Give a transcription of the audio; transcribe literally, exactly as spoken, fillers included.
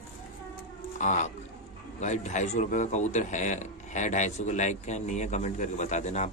आँख। गाइस ढाई सौ रुपये का कबूतर है, है ढाई सौ के लायक है नहीं है, कमेंट करके बता देना आप।